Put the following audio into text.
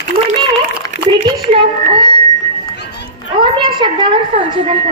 मुले, British लोक ओम या शब्दावर संशोधन.